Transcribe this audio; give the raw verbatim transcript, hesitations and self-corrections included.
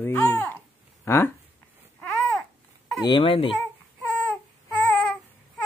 ఆ? ఏమైంది?